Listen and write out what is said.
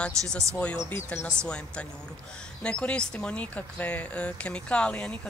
Znači za svoju obitelj na svojem tanjuru. Ne koristimo nikakve kemikalije, nikakve